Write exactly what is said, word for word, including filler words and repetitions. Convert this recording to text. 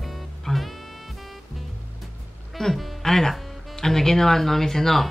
パン。うん、あれだ。あの、宜野湾のお店の。